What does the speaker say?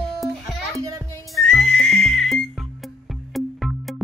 Apa di dalamnya ini namanya?